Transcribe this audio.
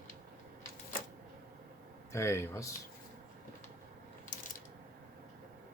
Ейвас.